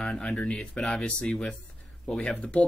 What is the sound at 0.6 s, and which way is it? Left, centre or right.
Speech, centre.